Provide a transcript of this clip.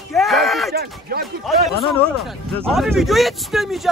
Geç. Bana ne oğlum? Abi video yetiştiremeyeceğim.